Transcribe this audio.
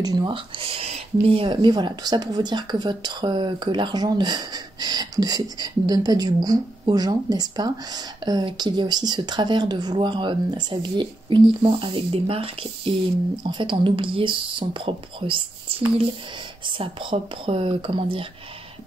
Du noir. Mais voilà, tout ça pour vous dire que l'argent ne donne pas du goût aux gens, n'est-ce pas? Qu'il y a aussi ce travers de vouloir s'habiller uniquement avec des marques et en fait en oublier son propre style, sa propre, comment dire,